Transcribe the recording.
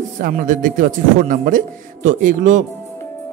আমাদের দেখতে পাচ্ছি 4 নাম্বারে। তো এগুলো।